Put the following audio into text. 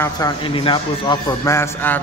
Downtown Indianapolis off of Mass Avenue.